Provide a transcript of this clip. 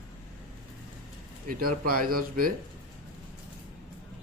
এটার প্রাইস আসবে।